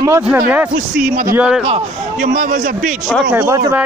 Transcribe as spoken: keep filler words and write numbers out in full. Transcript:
Muslim, yes? Pussy, motherfucker. You're- Your mother's a bitch. You're a whore. Okay, what about